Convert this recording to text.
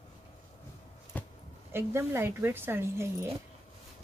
एकदम light weight sari है ये।